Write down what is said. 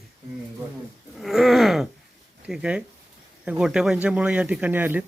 ठीक आहे, या गोट्याबाईंच्यामुळे या ठिकाणी आलेत.